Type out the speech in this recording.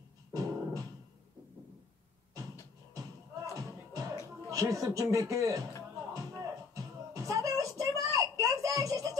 실습 준비 끝. 457번 교육생 실습.